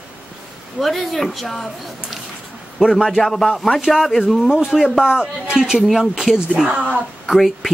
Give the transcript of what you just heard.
What is your job about? What is my job about? My job is mostly about teaching young kids to be great people.